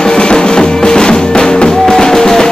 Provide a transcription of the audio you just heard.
(no speech)